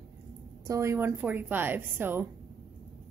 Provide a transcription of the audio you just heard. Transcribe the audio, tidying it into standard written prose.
It's only 1:45, so.